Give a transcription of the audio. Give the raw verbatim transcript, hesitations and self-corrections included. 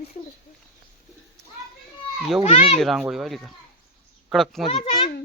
एवढी निघली रांगोळी वाली का कडक मध्ये.